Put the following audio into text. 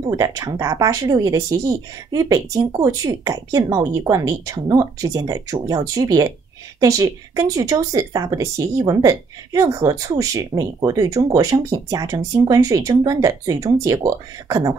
布的长达86页的协议与北京过去改变贸易惯例承诺之间的主要区别。但是，根据周四发布的协议文本，任何促使美国对中国商品加征新关税争端的最终结果可能。